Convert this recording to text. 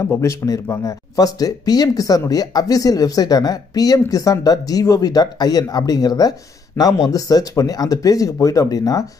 Publish பண்ணியிருப்பாங்க. First PM கிசானுடைய official வெப்சைட்டான pmkisan.gov.in அப்படிங்கிறத நாம் வந்து சர்ச் பண்ணி அந்த பேஜுக்கு போயிட்டோம் அப்படின்னா